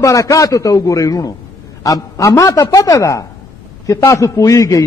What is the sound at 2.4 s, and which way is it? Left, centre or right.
A man's voice, left.